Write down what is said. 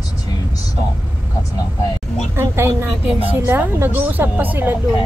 To stop cutting our pay. Antayin natin sila. Nag-uusap pa sila doon.